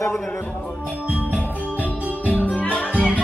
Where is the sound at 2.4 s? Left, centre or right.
Left.